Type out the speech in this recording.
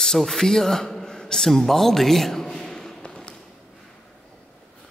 Sophia Simbaldi.